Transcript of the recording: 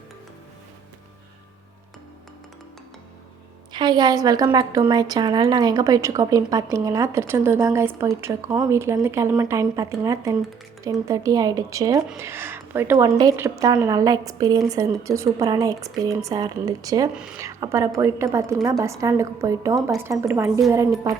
Hi guys, welcome back to my channel. நாங்கள் எங்கே போயிட்டுருக்கோம் அப்படின்னு பார்த்தீங்கன்னா திருச்செந்தூர் தான் கைஸ் போயிட்டுருக்கோம். வீட்டிலேருந்து கிளம்ப டைம் பார்த்தீங்கன்னா 10:30 ஆகிடுச்சு. போயிட்டு one day trip தான். நல்ல எக்ஸ்பீரியன்ஸ் இருந்துச்சு, சூப்பரான எக்ஸ்பீரியன்ஸாக இருந்துச்சு. அப்புறம் போயிட்டு பார்த்திங்கன்னா பஸ் ஸ்டாண்டுக்கு போயிட்டோம். பஸ் ஸ்டாண்ட் போய்ட்டு வண்டி வேறு நிப்பாட்ட.